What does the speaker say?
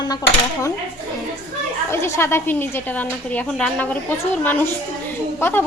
রান্না করবো এখন, ওই যে সাদা ফিরনি যেটা রান্না করি। এখন রান্না করে প্রচুর মানুষ কথা।